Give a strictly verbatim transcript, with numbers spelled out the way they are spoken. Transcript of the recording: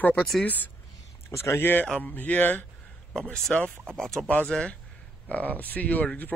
Properties. As you can hear, I'm here by myself, Abato Baze, uh, C E O of.